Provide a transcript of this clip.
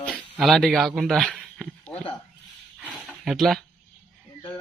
అలాంటివి కాకుండా. పోతా. ఎట్లా? ఎంత?